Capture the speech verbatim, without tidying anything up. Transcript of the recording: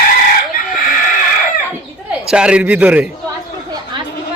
চারির ভিতরে। চারির ভিতরে।